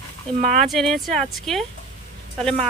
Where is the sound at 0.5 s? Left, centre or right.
Centre.